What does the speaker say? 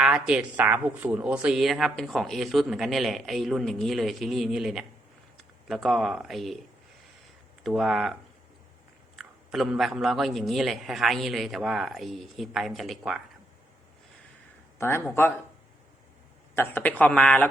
R7360 OC นะครับ เป็นของ ASUS เหมือนกันนี่แหละ ไอรุ่นอย่างนี้เลยซีรีส์นี้เลยเนี่ย แล้วก็ไอ ตัว พัดลมระบายความร้อนก็อย่างนี้เลย คล้ายๆอย่างนี้เลย แต่ว่าไอ heat pipe มันจะเล็กกว่าครับ ตอนนั้นผมก็ จัดสเปคคอมมาแล้ว